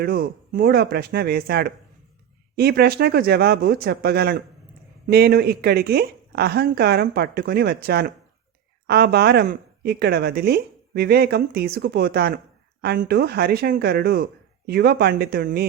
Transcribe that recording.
మూడో ప్రశ్న వేశాడు. ఈ ప్రశ్నకు జవాబు చెప్పగలను. నేను ఇక్కడికి అహంకారం పట్టుకుని వచ్చాను. ఆ భారం ఇక్కడ వదిలి వివేకం తీసుకుపోతాను అంటూ హరిశంకరుడు యువ పండితుణ్ణి.